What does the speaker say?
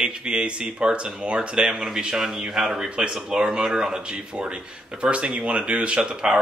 HVAC parts and more. Today I'm going to be showing you how to replace a blower motor on a G40. The first thing you want to do is shut the power